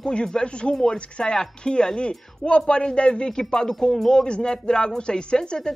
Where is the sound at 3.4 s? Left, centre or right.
Centre.